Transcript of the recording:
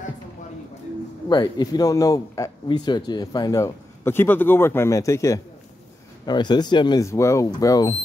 Right. If you don't know, research it and find out. But keep up the good work, my man. Take care. All right. So this gentleman is well.